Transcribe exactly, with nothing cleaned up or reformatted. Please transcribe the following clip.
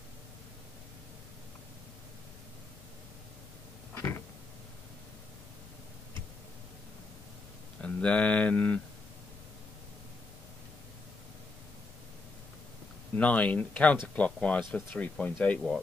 And then nine counterclockwise for three point eight watts.